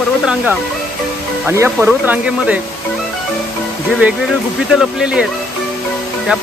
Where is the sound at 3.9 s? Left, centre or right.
Centre.